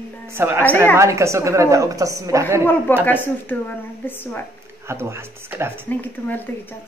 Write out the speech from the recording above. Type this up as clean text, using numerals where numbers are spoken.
Saba cabsanaya maalinkaa soo gadanaya ogtaas mid Wax walba kaa suurtoobana bes waa. Hadda waxaas iska dhaaftid. Ninkii meel tegi jaad.